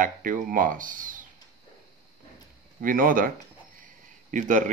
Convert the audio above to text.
Active mass. We know that if the